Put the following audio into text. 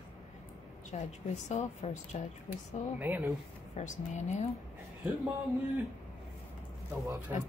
Judge whistle, first judge whistle. Manu. First Manu. Hitmonlee. I love him.